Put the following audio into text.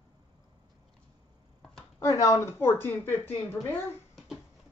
All right, now onto the 14-15 Premier.